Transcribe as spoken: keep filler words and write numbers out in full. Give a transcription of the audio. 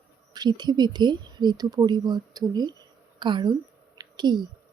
পৃথিবীতে ঋতু পরিবর্তনের কারণ কী?